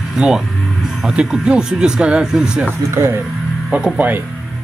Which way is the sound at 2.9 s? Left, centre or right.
Right.